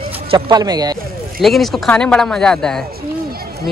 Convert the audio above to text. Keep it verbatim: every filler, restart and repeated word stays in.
चप्पल में गया, लेकिन इसको खाने में बड़ा मजा आता है।